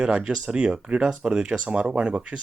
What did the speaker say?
राज्यस्तरीय क्रीडा स्पर्धेच्या समारोप आणि बक्षीस.